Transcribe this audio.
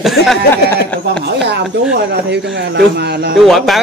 Tụi con hỏi ông chú là thiêu trong là chú bán.